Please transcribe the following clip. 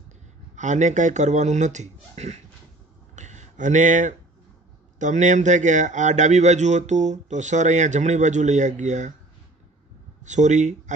આને કાંઈ કરવાનું નથી. અને તમને એમ થાય કે આ ડાબી બાજુ હતું તો સર અહીંયા જમણી બાજુ લઈ ગયા. સોરી.